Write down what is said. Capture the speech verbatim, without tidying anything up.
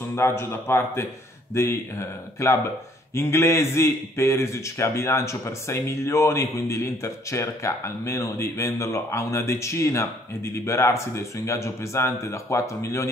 Sondaggio da parte dei eh, club inglesi. Perisic che ha bilancio per sei milioni, quindi l'Inter cerca almeno di venderlo a una decina e di liberarsi del suo ingaggio pesante da quattro milioni.